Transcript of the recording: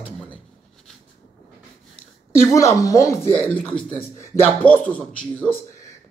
Money. Even amongst the early Christians, the apostles of Jesus,